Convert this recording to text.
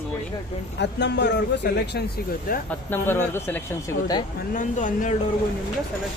10 ನಂಬರ್ವರೆಗೂ selection ಸಿಗುತ್ತೆ. 10 ನಂಬರ್ವರೆಗೂ selection ಸಿಗುತ್ತೆ. 11, 12ವರೆಗೂ ನಿಮಗೆ ಸೆಲೆಕ್ಷನ್.